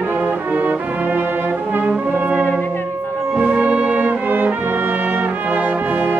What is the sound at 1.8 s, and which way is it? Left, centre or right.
Brass instrument, right.